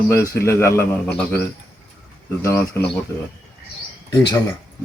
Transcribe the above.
ভাই ছিল যে আল্লাহ আমার ভালো করে নামাজ কালাম পড়তে পারে। ইনশাল্লাহ।